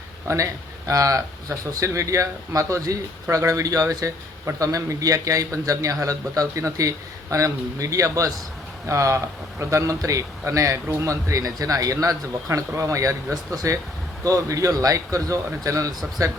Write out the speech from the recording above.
અને સોશિયલ મીડિયામાં તો હજી થોડા ઘણા વિડીયો આવે છે, પણ તમે મીડિયા ક્યાંય પંજાબની આ હાલત બતાવતી નથી. અને મીડિયા બસ પ્રધાનમંત્રી અને ગૃહમંત્રીને જેના એના જ વખાણ કરવામાં યાર વ્યસ્ત છે. તો વિડીયો લાઇક કરજો અને ચેનલને સબસ્ક્રાઈબ.